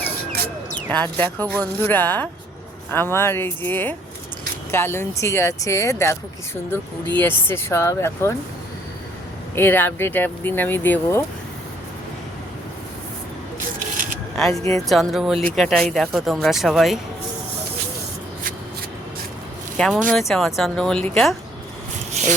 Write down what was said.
আর দেখো বন্ধুরা, আমার এই যে কালঞ্চি গাছে দেখো কি সুন্দর কুড়ি এসছে সব। এখন এর আপডেট একদিন আমি দেব। আজকে চন্দ্রমল্লিকাটাই দেখো তোমরা সবাই, কেমন হয়েছে আমার চন্দ্রমল্লিকা।